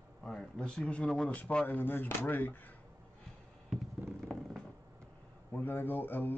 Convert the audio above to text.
All right, let's see who's going to win a spot in the next break. We're going to go